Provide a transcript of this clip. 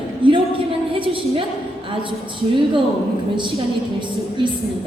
이렇게만 해주시면 아주 즐거운 그런 시간이 될 수 있습니다.